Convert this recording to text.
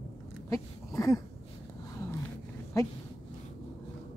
はい。はい。